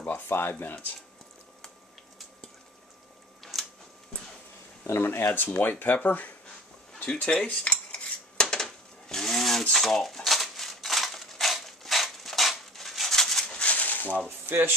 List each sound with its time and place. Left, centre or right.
0.1 s speech: left
4.9 s speech: left
5.9 s speech: left
7.1 s speech: left
7.4 s dishes: left; by 13.5 s centre
13.7 s a sound: left
14.5 s speech: right